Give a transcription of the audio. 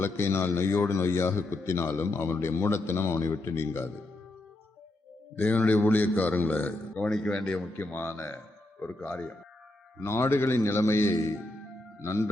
உலக்கையினால் நொய்யோடு நொய்யாக குத்தினாலும் அவனுடைய மூடத்தனம் அவனை விட்டு நீங்காது. தேவனுடைய ஊழியக்காரங்களை கவனிக்க வேண்டிய முக்கியமான ஒரு காரியம், நாடுகளின் நிலைமையை நன்றாக.